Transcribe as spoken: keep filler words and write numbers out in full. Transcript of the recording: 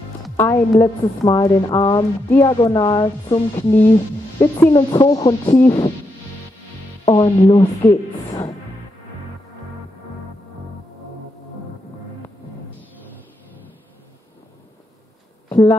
Ein letztes Mal den Arm diagonal zum Knie. Wir ziehen uns hoch und tief und los geht's.